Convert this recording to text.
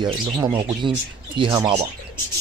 اللي هم موجودين فيها مع بعض.